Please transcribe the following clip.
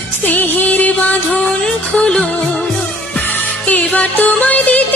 স্নেহের বাঁধন খুলো, এবার তোমায় দিতে।